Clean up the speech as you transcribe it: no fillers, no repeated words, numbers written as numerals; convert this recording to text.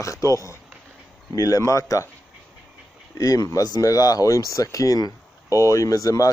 לחתוך מלמטה עם מזמרה או עם סכין או עם איזה משהו.